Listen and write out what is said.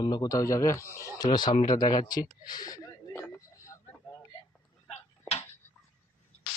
অন্য কোথাও যাবে। চলো সামনেটা দেখাচ্ছি।